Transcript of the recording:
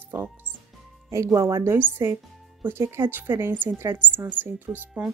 Focos é igual a 2c, porque que a diferença entre a distância entre os pontos.